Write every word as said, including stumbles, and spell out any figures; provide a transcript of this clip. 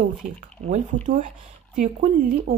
التوفيق والفتوح في كل.